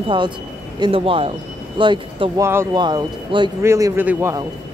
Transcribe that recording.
Out in the wild. Like the wild wild. Like really, really wild.